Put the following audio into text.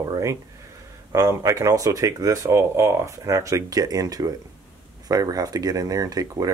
Right? I can also take this all off and actually get into it. If I ever have to get in there and take whatever.